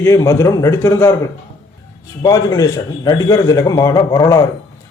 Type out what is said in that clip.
ஏ. மதுரம் நடித்திருந்தார்கள். சிவாஜி கணேசன் நடிகர் திலகமான வரலாறு.